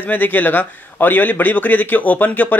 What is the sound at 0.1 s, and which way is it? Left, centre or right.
Speech, left.